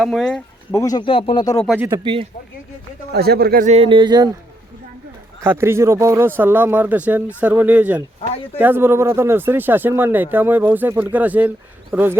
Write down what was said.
त्यामुळे बघू शकतो आपण आता रोपाची थप्पी. अशा प्रकारचे हे नियोजन, खात्रीची रोपावर सल्ला, मार्गदर्शन, सर्व नियोजन. त्याचबरोबर आता नर्सरी शासन मान्य आहे, त्यामुळे भाऊसाहेब फुंडकर असेल, रोजगार.